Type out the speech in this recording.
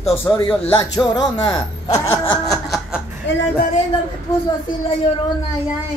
Osorio, La Chorona. El Alvarenga me puso así La Llorona allá.